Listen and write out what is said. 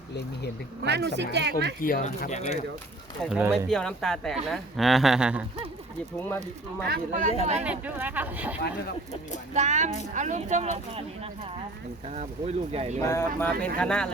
เล็งเห็นถึงความสมานกลมเกลียวนะครับ ของผมไม่เปรี้ยวน้ำตาแตกนะ หยิบถุงมาผิดแล้วแย่นะ ตามเอาลูกจมลูก ครับโอ้ยลูกใหญ่เลย มาเป็นคณะ